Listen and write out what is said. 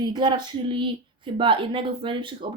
Rüdigera, czyli chyba jednego z najlepszych obrońców.